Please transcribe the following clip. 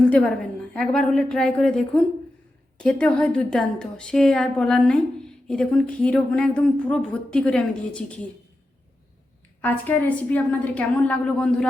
ভুলতে পারবেন না। একবার হলে ট্রাই করে দেখুন, খেতে হয় দুর্দান্ত, সে আর বলার নেই। এই দেখুন ক্ষীরও মানে একদম পুরো ভর্তি করে আমি দিয়েছি ক্ষীর। আজকের রেসিপি আপনাদের কেমন লাগলো বন্ধুরা?